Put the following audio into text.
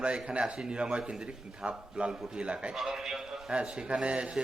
আমরা এখানে আসি নিরাময় কেন্দ্রিক ধাপ লালকুঠি এলাকায়। হ্যাঁ, সেখানে এসে।